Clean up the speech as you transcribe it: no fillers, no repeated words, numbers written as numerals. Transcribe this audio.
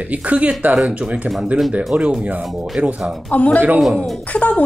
이 크기에 따른 좀 이렇게 만드는데 어려움이나 뭐 애로사항 뭐 아무래도 이런 거는 크다.